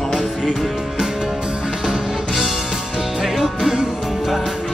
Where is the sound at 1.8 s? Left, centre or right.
Centre.